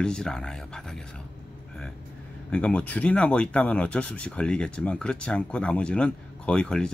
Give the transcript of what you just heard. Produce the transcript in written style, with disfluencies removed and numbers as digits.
걸리질 않아요, 바닥에서. 예. 그러니까 뭐 줄이나 뭐 있다면 어쩔 수 없이 걸리겠지만 그렇지 않고 나머지는 거의 걸리지.